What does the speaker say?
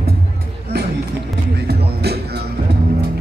I know you think you can make it all work out.